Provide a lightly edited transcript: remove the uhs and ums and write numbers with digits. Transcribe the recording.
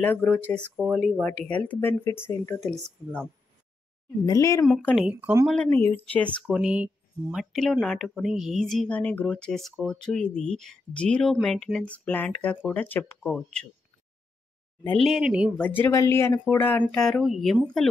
ఎలా గ్రో చేసుకోవాలి, వాటి హెల్త్ బెనిఫిట్స్ ఏంటో తెలుసుకుందాం. నల్లేరు మొక్కని కొమ్మలను యూజ్ చేసుకొని మట్టిలో నాటుకొని ఈజీగానే గ్రో చేసుకోవచ్చు. ఇది జీరో మెయింటెనెన్స్ ప్లాంట్గా కూడా చెప్పుకోవచ్చు. నల్లేరుని వజ్రవల్లి అని కూడా అంటారు. ఎముకలు.